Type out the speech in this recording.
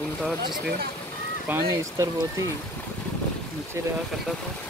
पुल था जिसमें पानी स्तर बहुत ही नीचे रहा करता था।